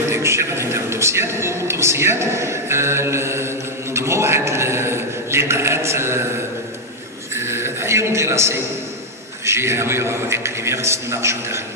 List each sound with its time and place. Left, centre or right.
0.1 s speech: right
7.3 s a sound: right
9.5 s speech: right